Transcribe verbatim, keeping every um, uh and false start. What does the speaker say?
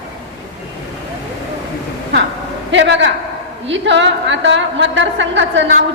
हा, हे बघा, इथं आता मतदारसंघाचं नाव.